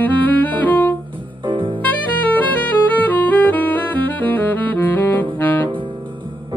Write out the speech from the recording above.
(no speech)